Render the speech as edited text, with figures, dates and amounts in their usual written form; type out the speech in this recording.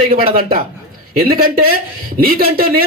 చేయబడదంట. ఎందుకంటే నీకంటే నేను.